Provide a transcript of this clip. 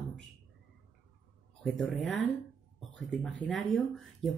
Objeto real, objeto imaginario y